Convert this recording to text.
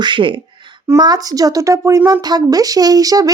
সর্ষে। মাছ যতটা পরিমাণ থাকবে সেই হিসাবে।